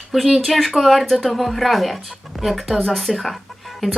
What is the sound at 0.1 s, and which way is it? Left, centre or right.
A woman's voice, centre.